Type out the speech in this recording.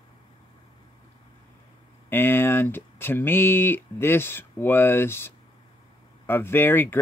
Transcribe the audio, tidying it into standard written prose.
And to me, this was a very